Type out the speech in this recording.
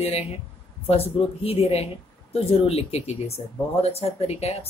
दे रहे हैं, first group ही दे रहे हैं, तो ज़रूर लिख के कीजिए सर, बहुत अच्छा तरीका है। आप।